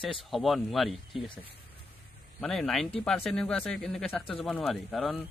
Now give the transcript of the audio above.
হ'ব নোৱাৰি, ঠিক আছে। মানে 90% এনেকুৱা আছে, এনেকৈ ছাকচেছ হ'ব নোৱাৰি, কাৰণ।